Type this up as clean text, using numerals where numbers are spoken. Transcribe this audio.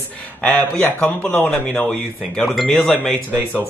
But yeah, comment below and let me know what you think. Out of the meals I've made today so